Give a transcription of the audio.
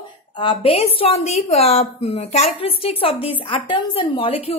Based on the characteristics of these atoms and molecules,